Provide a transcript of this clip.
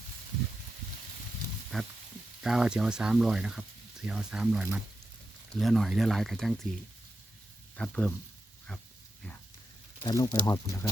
ตัดกะว่าสิเอา300นะครับสิเอา300มัด เหลือหน่อยเหลือหลายก็จั่งสิ ตัดเพิ่มครับเนี่ย ตัดลงไปฮอดพุ่นนะครับ